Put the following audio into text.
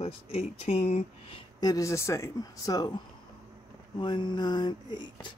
Plus 18, it is the same. So 198.